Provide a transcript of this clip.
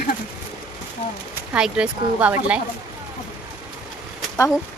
हा एक ड्रेस खूप आवडलाय. पाहू.